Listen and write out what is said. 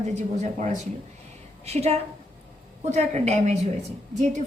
যে বোঝাপড়া ছিল সেটা কোথাও একটা ড্যামেজ হয়েছে। যেহেতু।